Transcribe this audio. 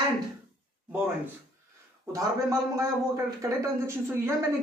And borrowings, उधार पे माल मंगाया वो क्रेडिट ट्रांजैक्शन हुई, या मैंने।